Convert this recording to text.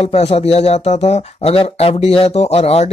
पैसा दिया जाता था अगर एफडी है तो, और आरडी।